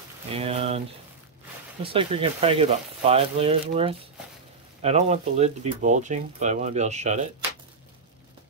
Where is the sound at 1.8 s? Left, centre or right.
Centre.